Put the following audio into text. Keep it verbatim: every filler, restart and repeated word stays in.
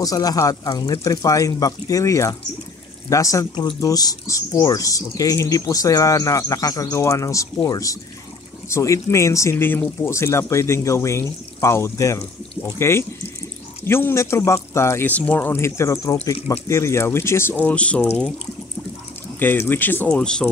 Sa lahat, ang nitrifying bacteria doesn't produce spores. Okay? Hindi po sila na, nakakagawa ng spores. So it means hindi mo po sila pwedeng gawing powder. Okay? Yung Nitrobacter is more on heterotrophic bacteria, which is also okay, which is also